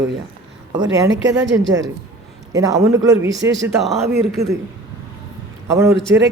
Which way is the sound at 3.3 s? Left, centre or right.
Right.